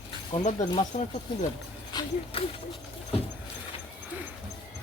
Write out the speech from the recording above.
কোনটা দেন, মাঝখানে একটা দেন।